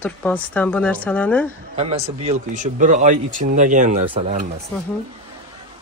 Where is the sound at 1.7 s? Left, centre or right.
Centre.